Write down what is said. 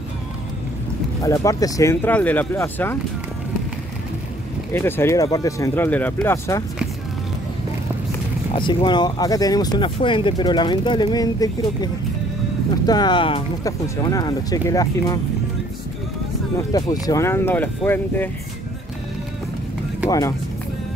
A la parte central de la plaza. Esta sería la parte central de la plaza. Así que bueno, acá tenemos una fuente, pero lamentablemente creo que no está funcionando. Che, qué lástima. No está funcionando la fuente. Bueno.